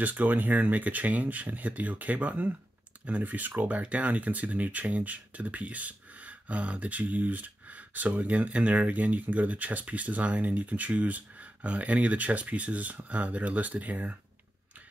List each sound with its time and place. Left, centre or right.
0.0 s speech: right